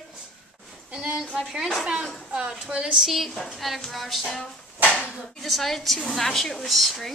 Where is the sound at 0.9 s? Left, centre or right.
Right.